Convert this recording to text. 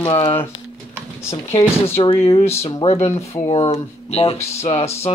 Some cases to reuse, some ribbon for Mark's son.